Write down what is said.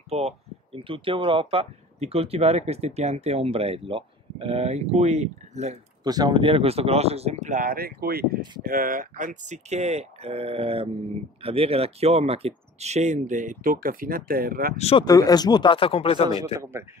Po' in tutta Europa di coltivare queste piante a ombrello, in cui possiamo vedere questo grosso esemplare in cui anziché avere la chioma che scende e tocca fino a terra, sotto è svuotata completamente.